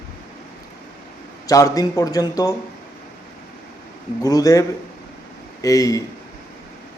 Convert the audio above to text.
4 দিন পর্যন্ত গুরুদেব এই।